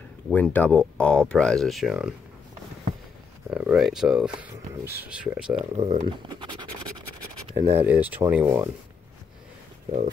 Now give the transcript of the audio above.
Win double all prizes shown. All right, so let's scratch that one. And that is 21. So